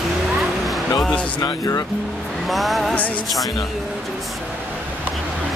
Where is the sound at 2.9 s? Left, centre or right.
Left.